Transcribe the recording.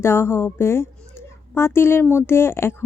দেওয়া হবে। পাতিলের মধ্যে এখন।